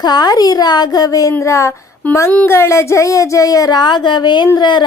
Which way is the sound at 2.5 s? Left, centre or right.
Left.